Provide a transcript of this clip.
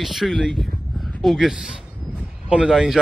It's truly August holiday in.